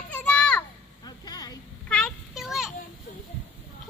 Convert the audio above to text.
Enough. Okay. Can I do it?